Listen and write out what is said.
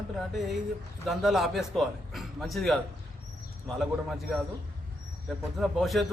అంటే ఈ దందాలు ఆపేసుకోవాలి, మంచిది కాదు, వాళ్ళకు కూడా మంచి కాదు. రేపు పొద్దున భవిష్యత్తు.